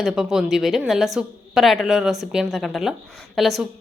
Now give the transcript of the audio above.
ഇതിപ്പോൾ പൊന്തി വരും. നല്ല സൂപ്പറായിട്ടുള്ള റെസിപ്പിയാണ്. കണ്ടല്ലോ, നല്ല.